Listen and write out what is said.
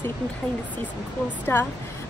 So you can kind of see some cool stuff.